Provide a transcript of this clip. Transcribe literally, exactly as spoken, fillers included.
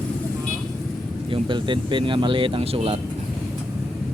Yung felted pen nga maliit ang sulat.